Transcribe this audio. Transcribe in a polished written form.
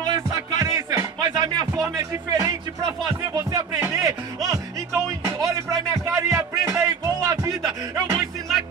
Essa carência, mas a minha forma é diferente pra fazer você aprender. Então olhe pra minha cara e aprenda igual a vida. Eu vou ensinar.